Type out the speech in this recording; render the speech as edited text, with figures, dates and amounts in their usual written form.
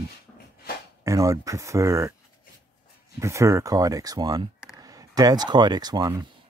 And I'd prefer a Kydex one. Dad's Kydex one.